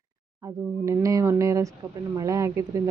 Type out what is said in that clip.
ಅದು ನಿನ್ನೆ ಮೊನ್ನೆ ಎಲ್ಲ ಸಿಕ್ಕಾಪಟ್ಟೆ ಮಳೆ ಆಗಿದ್ದರಿಂದ.